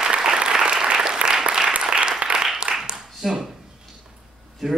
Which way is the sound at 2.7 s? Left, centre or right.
Right.